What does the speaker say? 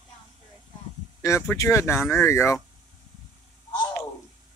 Yeah, put your head down. There you go. Oh!